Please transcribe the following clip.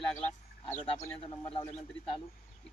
लागला. आज आता आपण यांचा नंबर लावल्यानंतर इथं आलो.